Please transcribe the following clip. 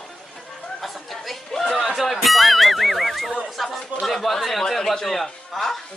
Ah, sakit eh. So may bumahan niya. So, buhatan niya, so buhatan niya. Ha?